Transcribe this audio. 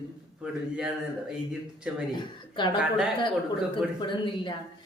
പെടില്ല എന്ന് എഴുതിയിട്ട മാതിരി. കട കൊടുക്കപ്പെടുന്നില്ല.